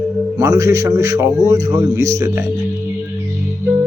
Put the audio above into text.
মানুষের সঙ্গে সহজভাবে মিশতে দেয় না।